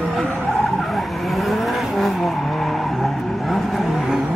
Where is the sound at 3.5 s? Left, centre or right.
Centre.